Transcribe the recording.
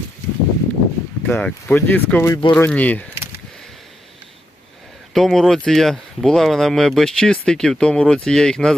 Так, по дисковій бороні. В тому році була вона в мене без чистиків, в тому році я їх на